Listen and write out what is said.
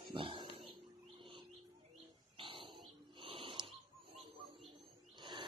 បាទ។